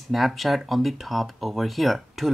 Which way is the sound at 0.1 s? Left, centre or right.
Centre.